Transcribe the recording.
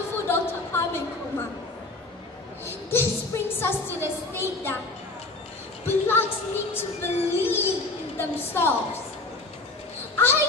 Dr. Kwame Nkrumah. This brings us to the state that blacks need to believe in themselves. I